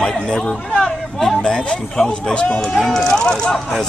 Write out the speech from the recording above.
Might never be matched in college baseball again as